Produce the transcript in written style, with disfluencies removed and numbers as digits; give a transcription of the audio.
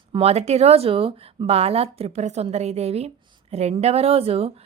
మొదటి రోజు బాలా త్రిపుర సుందరీదేవి, రెండవ రోజు